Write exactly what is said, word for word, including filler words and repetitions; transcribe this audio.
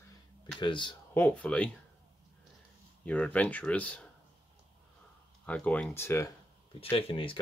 Because hopefully your adventurers are going to be taking these